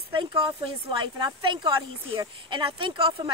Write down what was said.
Thank God for his life, and I thank God he's here, and I thank God for my